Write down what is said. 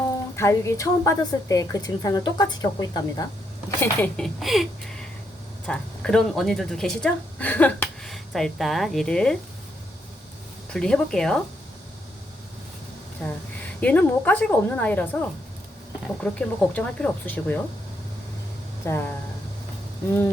다육이 처음 빠졌을 때 그 증상을 똑같이 겪고 있답니다. 자, 그런 언니들도 계시죠? 자, 일단 얘를 분리해 볼게요. 자, 얘는 뭐 가시가 없는 아이라서 뭐 그렇게 뭐 걱정할 필요 없으시고요. 자,